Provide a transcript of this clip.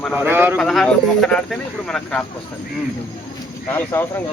మనం 2016లో మొక్క నాటితేనే ఇప్పుడు మన క్రాప్ వస్తుంది. 4 సంవత్సరం.